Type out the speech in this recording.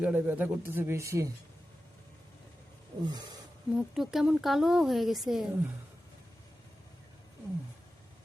গাড়ে ব্যথা করতেছে বেশি। মুখ টুক কেমন কালো হয়ে গেছে।